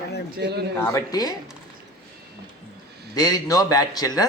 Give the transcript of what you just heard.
కాబట్టి there is no bad children.